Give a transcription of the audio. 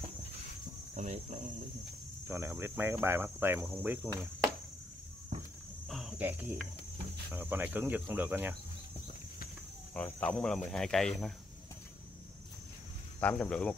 Không biết, nó không biết. Con này không biết mấy cái bài mắt tem mà không biết luôn nha. Kẹt cái gì. Rồi, con này cứng giật không được anh nha. Rồi tổng là 12 cây đó. 850 một.